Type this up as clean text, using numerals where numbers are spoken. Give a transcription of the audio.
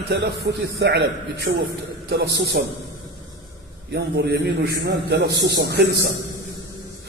تلفت الثعلب، يتشوف تلصصا، ينظر يمين وشمال تلصصا خلسا.